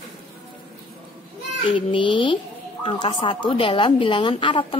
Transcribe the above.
Ini angka 1 dalam bilangan Arab,